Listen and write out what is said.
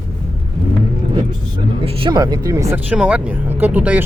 Już trzyma. Już trzyma, w niektórych miejscach trzyma ładnie. Tylko tutaj jeszcze.